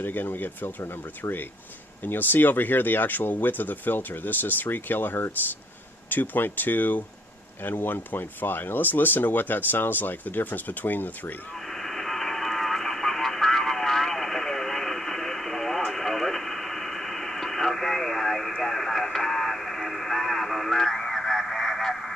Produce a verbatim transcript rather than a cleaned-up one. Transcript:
Again, we get filter number three. And you'll see over here the actual width of the filter. This is three kilohertz, two point two, and one point five. Now let's listen to what that sounds like, the difference between the three. Okay, uh, you got about a five and five on my end right there. That's